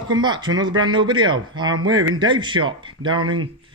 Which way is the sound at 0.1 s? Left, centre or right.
Centre.